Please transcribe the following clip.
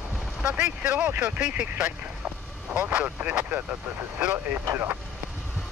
Atlas 80, hold short 36 right. Hold short 36 right, Atlas 080.